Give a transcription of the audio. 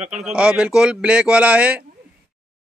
और बिल्कुल ब्लैक वाला है।